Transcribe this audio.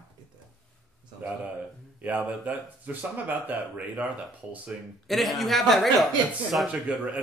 Get that. That yeah, but that there's something about that radar, that pulsing. And you have that radar. It's such a good.